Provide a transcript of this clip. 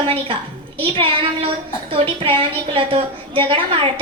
గమనిక: ఈ ప్రయాణంలో తోటి ప్రయాణికులతో జగడమాడటం.